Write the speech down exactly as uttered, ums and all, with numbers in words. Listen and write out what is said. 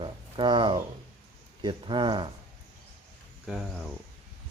เก้าเจ็ดห้า เก้า